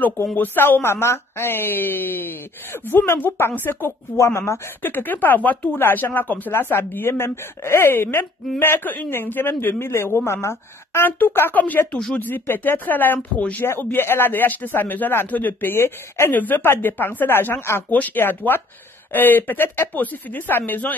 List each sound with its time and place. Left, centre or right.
0.4 s speech: left
4.2 s speech: left
11.1 s speech: left
16.3 s speech: left